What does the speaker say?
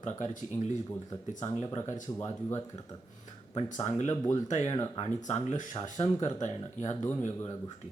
प्रकारची इंग्लिश बोलतात, ते चांगल्या प्रकारचे वादविवाद करतात. पण चांगलं बोलता येणं आणि चांगलं शासन करता येणं ह्या दोन वेगवेगळ्या गोष्टी.